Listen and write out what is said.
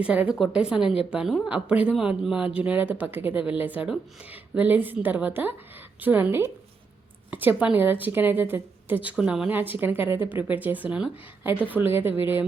ఈసారి అయితే కొట్టేసానని చెప్పాను. అప్పుడైతే మా జూనియర్ అయితే పక్కకైతే వెళ్ళేశాడు. వెళ్ళేసిన తర్వాత చూడండి, చెప్పాను కదా చికెన్ అయితే తెచ్చుకున్నామని, ఆ చికెన్ కర్రీ అయితే ప్రిపేర్ చేస్తున్నాను. అయితే ఫుల్గా అయితే వీడియో.